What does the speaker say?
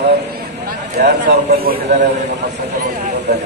2,000 ರೂಪಾಯಿ ಕೊಟ್ಟಿದ್ದಾರೆ. ಅವರಿಗೆ ನಮ್ಮ ಸಂಘದ ವತಿಯಿಂದ.